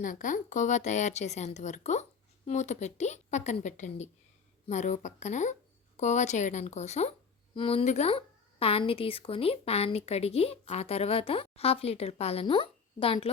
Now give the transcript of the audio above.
నాక కోవా తయారు చేసేంత వరకు మూత పెట్టి పక్కన పెట్టండి. మరో పక్కన కోవా చేయడం కోసం ముందుగా ప్యాన్ని తీసుకొని ప్యాన్ని కడిగి ఆ తర్వాత హాఫ్ లీటర్ పాలను దాంట్లో.